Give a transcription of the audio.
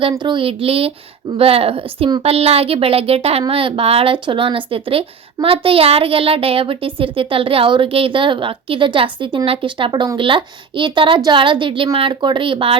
ಅಂತೂ ಇಡ್ಲಿ ಸಿಂಪಲ್ಲಾಗಿ ಬೆಳಗ್ಗೆ ಟೈಮ ಭಾಳ ಚಲೋ ಅನಿಸ್ತೈತೆ ರೀ. ಮತ್ತು ಯಾರಿಗೆಲ್ಲ ಡಯಾಬಿಟಿಸ್ ಇರ್ತೈತಲ್ರಿ, ಅವ್ರಿಗೆ ಇದು ಅಕ್ಕಿದು ಜಾಸ್ತಿ ತಿನ್ನಕ್ಕೆ ಇಷ್ಟಪಡೋಂಗಿಲ್ಲ. ಈ ಥರ ಜೋಳದ ಇಡ್ಲಿ ಮಾಡಿಕೊಡ್ರಿ, ಭಾಳ.